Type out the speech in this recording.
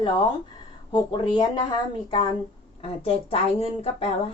ลอง6เหรียญนะคะมีการ แจกจ่ายเงินก็แปลว่า